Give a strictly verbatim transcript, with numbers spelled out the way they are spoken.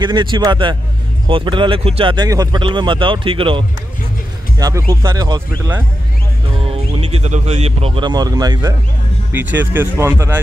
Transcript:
कितनी अच्छी बात है, हॉस्पिटल वाले खुद चाहते हैं कि हॉस्पिटल में मत आओ, ठीक रहो। यहाँ पे खूब सारे हॉस्पिटल हैं, तो उन्हीं की तरफ से ये प्रोग्राम ऑर्गेनाइज है। पीछे इसके स्पॉन्सर हैं।